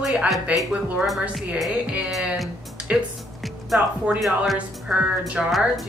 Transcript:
I bake with Laura Mercier, and it's about $40 per jar.